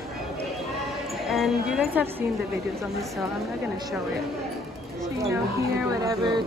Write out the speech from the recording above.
And you guys have seen the videos on this, so I'm not gonna show it. So, you know, here, whatever.